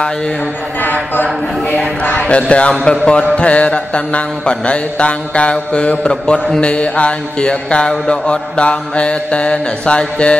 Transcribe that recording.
យ អតមពពុទ្ធេរតនំបណៃតាំងកៅគឺព្រះពុទ្ធនេះឯងជាកៅដ៏ឧត្តម អេតេនសច្ចេ។